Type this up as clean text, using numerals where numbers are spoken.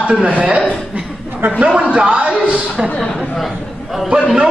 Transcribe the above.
In the head. No one dies. But no